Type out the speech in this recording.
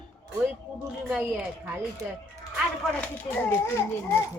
ওই কুডুলি মাইয়া খালি আর কটা চিতে দিলে 3 দিন।